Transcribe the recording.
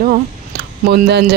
ముందంజ.